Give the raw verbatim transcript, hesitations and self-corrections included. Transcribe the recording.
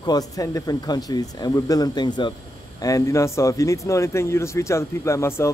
Across ten different countries, and we're building things up. And you know, so if you need to know anything, you just reach out to people like myself.